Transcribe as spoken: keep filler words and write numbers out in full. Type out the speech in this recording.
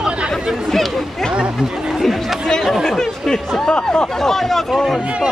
Oh,